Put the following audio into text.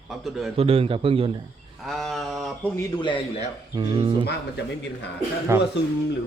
ปั๊มตัวเดิน ตัวเดินกับเครื่องยนต์เนี่ย พวกนี้ดูแลอยู่แล้ว อืม คือส่วนมากมันจะไม่มีปัญหา ถ้า ครับ รั่วซึมหรือ